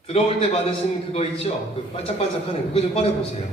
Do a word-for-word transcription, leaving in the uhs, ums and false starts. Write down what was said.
들어올 때 받으신 그거 있죠? 그 반짝반짝하는 그거 좀 꺼내보세요.